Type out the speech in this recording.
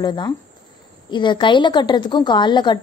அவ்வளோதான். இதை கையில் கட்டுறதுக்கும் காலில்.